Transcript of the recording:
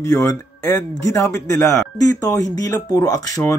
yon and ginamit nila. Dito, hindi lang puro aksyon.